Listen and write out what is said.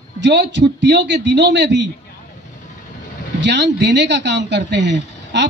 जो छुट्टियों के दिनों में भी ज्ञान देने का काम करते हैं। आप।